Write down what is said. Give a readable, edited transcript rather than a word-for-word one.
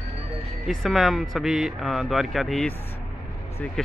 इस समय हम सभी द्वारकाधीश श्री।